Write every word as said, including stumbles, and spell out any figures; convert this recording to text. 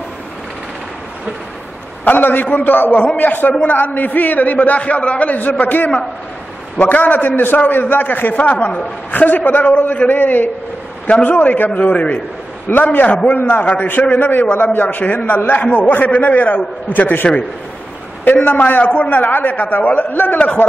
الذي كنت وهم يحسبون اني فيه، د دې به دا خیال راغلی چې زه پکې یم. وكانت النساء اذ ذاك خفافا، ښځې په دغه ورځ کې ډېرې کمزورې کمزورې وې. لم يهبلن، غټې شوې نه وې، ولم يغشهن اللحم، غوښې پې نه وې را اوچتې شوې. انما ياكلن العلقة، لږ لږ.